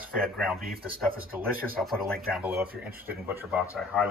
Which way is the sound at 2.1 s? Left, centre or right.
Centre.